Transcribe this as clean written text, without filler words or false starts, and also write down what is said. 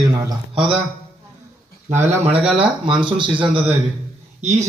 ನಾವೆಲ್ಲ, ಹೌದಾ? ನಾವೆಲ್ಲ ಮಳೆಗಾಲ, ಮಾನ್ಸೂನ್ ಸೀಸನ್ ಅದೇವಿ. ಈ.